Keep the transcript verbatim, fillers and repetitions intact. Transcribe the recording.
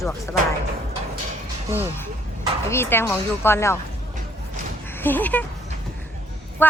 ดวกสบาย นี่ วีแตงหมองอยู่ก่อนแล้ว ว่า